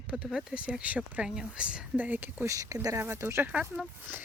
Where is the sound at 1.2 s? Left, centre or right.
Centre.